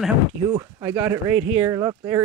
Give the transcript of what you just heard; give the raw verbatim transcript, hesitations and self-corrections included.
Out you. I got it right here. Look, there.